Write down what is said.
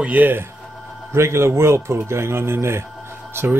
Oh yeah, regular whirlpool going on in there. So